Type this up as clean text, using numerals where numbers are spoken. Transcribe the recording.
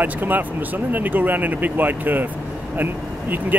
Come out from the sun and then they go around in a big wide curve, and you can get